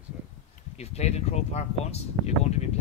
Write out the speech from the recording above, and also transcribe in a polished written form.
As well. You've played in Croke Park once, you're going to be